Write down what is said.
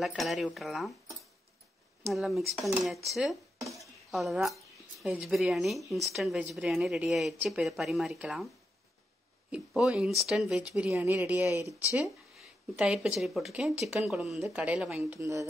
நல்லா கிளறி விட்டுறலாம். நல்லா மிக்ஸ் பண்ணியாச்சு. அவ்வளோதான், veg biryani, instant veg biryani ready ஆயிடுச்சு. இப்போ இதை பரிமாறிக்கலாம். இப்போது instant veg biryani ready ஆயிடுச்சு. தயிர் பச்சடி போட்டிருக்கேன். சிக்கன் குழம்பு வந்து கடையில் வாங்கிட்டு இருந்தது.